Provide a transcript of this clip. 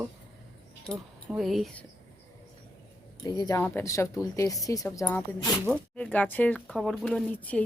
তো এই যে জামা প্যান্ট সব তুলতে এসেছি, সব জামা প্যান্ট তুলবো। গাছের খবরগুলো নিচ্ছি।